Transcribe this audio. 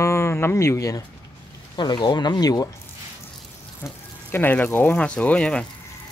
Nấm nhiều vậy nè, có loại gỗ mà nấm nhiều á. Cái này là gỗ hoa sữa nha các bạn.